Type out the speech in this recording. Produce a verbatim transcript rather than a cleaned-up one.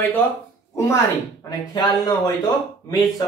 હોય તો કુમારી અને ખ્યાલ ન હોય તો મિસ.